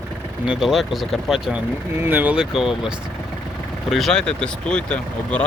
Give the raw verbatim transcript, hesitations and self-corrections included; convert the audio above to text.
Недалеко, Закарпаття невелика область. Приїжджайте, тестуйте, обирайте.